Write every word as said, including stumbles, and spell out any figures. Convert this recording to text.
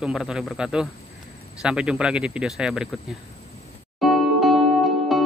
Warahmatullahi wabarakatuh. Sampai jumpa lagi di video saya berikutnya.